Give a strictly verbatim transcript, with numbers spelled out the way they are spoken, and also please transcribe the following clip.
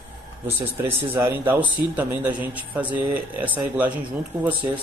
Vocês precisarem dar auxílio também da gente fazer essa regulagem junto com vocês.